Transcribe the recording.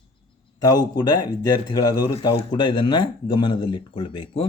ತಾವು ಕೂಡ ವಿದ್ಯಾರ್ಥಿಗಳಾದವರು ತಾವು ಕೂಡ ಇದನ್ನು ಗಮನದಲ್ಲಿಟ್ಕೊಳ್ಬೇಕು.